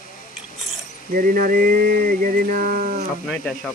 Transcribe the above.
Garena রে Garena. স্বপ্ন এটা।